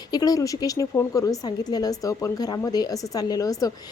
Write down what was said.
इकडे ऋषिकेशने फोन करून सांगितलेलं असतं, पण घरामध्ये असं चाललेलं असतं.